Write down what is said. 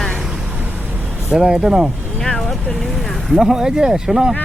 দাদা, এটা নাও। না, অত নিও না। না, এই যে শোনো।